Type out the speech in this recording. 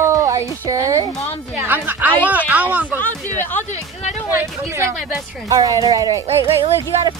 Are you sure? Mom's Yeah. I want to go. I'll do it. I'll do it because I don't like him. He's like my best friend. All right, all right, all right. Wait, wait, Luke, you got to.